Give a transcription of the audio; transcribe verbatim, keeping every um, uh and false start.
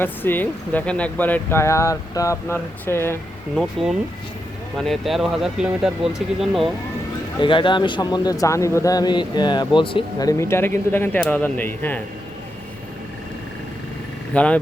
দেখাচ্ছি, দেখেন একবারে টায়ারটা আপনার হচ্ছে নতুন, মানে তেরো হাজার কিলোমিটার বলছি কি জন্য, এই গাড়িটা আমি সম্বন্ধে জানি বোধহয় আমি বলছি। গাড়ি মিটারে কিন্তু দেখেন তেরো হাজার নেই, হ্যাঁ, কারণ আমি।